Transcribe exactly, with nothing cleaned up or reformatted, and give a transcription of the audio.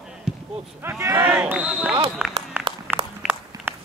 Po co? Brawo!